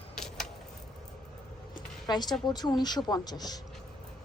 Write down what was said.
প্রাইসটা পড়ছে 1950।